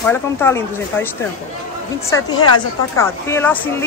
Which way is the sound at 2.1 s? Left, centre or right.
Centre.